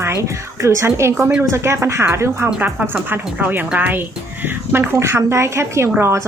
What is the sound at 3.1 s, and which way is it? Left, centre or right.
A woman's voice, right.